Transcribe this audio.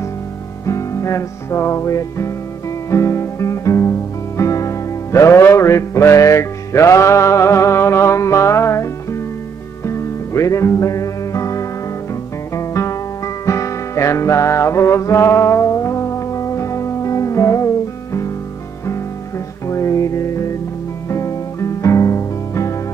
And saw it, the reflection of my wedding band, and I was almost persuaded.